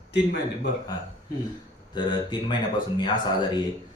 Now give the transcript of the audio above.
3 महिने, बरं. हा. तर 3 महिन्यापासून मी असा आजारी आहे.